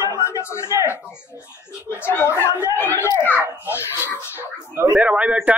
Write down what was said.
मेरा भाई बैठा।